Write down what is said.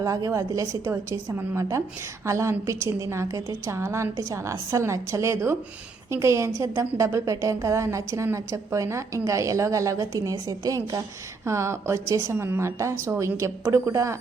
అలాగే వదిలేసి అయితే వచ్చేసామన్నమాట. అలా అనిపించింది నాకైతే, చాలా అంటే చాలా అస్సలు నచ్చలేదు. ఇంకా ఏం చేద్దాం, డబ్బులు పెట్టాం కదా, నచ్చినా నచ్చకపోయినా ఇంకా ఎలాగలాగా తినేసి అయితే ఇంకా వచ్చేసామన్నమాట. సో ఇంకెప్పుడు కూడా.